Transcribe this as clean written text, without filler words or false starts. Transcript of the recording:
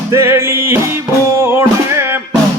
തെളിവോടെ.